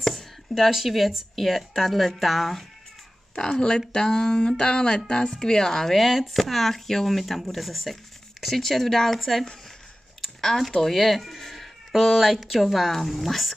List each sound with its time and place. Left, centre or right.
0.0 s a sound: centre
0.7 s speech: centre
3.3 s speech: centre